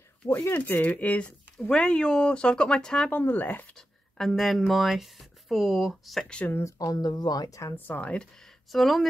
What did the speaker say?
What you're going to do is where your, so I've got my tab on the left and then my four sections on the right hand side. So along